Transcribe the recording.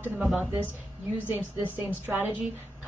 To them about this, use this same strategy.